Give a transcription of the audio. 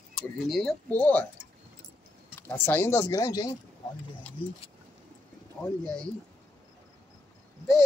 Corvininha boa. Tá saindo as grandes, hein? Olha aí. Olha aí.